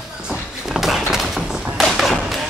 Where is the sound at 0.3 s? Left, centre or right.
Centre.